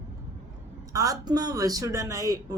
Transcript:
ఆత్మవశుడనై.